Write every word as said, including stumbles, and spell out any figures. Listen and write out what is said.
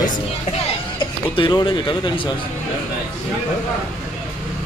Oteire ore egeka beka risasi.